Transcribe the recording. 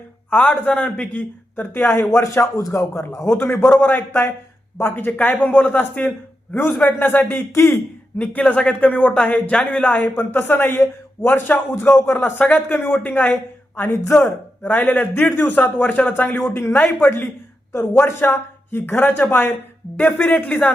8 जणांपैकी, तर ते आहे वर्षा उजगावकरला. हो, तुम्ही बरोबर ऐकताय. बाकीचे काय पण बोलत असतील व्ह्यूज भेटण्यासाठी की निक्कीला सगळ्यात कमी वोट आहे, जान्हवीला आहे, पण तसं नाहीये. वर्षा उजगावकरला सगळ्यात कमी वोटिंग आहे आणि जर राहिलेल्या 1.5 दिवसात वर्षाला चांगली वोटिंग नाही पडली तर वर्षा ही घराच्या बाहेर डेफिनेटली जाणार.